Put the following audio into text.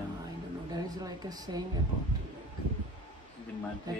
I don't know. There is like a saying about like ඉතින් මට.